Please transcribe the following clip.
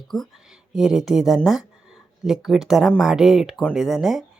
ಈ ರೀತಿ ಇದನ್ನು ಲಿಕ್ವಿಡ್ ಥರ ಮಾಡಿ ಇಟ್ಕೊಂಡಿದ್ದೇನೆ.